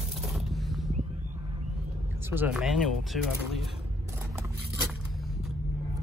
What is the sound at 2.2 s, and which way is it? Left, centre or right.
Speech, centre.